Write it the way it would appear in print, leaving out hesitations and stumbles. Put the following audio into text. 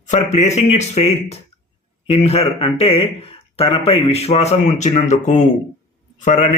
For placing its faith in her అంటే తనపై విశ్వాసం ఉంచినందుకు. ఫర్ అనే.